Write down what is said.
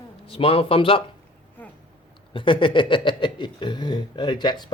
Smile, thumbs up. Hey, Jack.